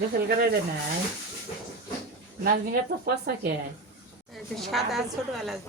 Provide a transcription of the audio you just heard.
গোসল করাই দেয় নাই। নাজমিনা তো পচা কে? সাদা ছোটবেলা।